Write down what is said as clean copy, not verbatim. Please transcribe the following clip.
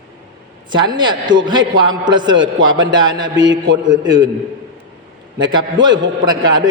ฉันเนี่ยถูกให้ความประเสริฐกว่าบรรดานาบีคนอื่นๆนะครับด้วย6ประการด้วย